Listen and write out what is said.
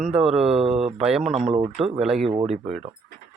எந்த ஒரு பயமும் நம்மளை விட்டு விலகி ஓடி போயிடும்.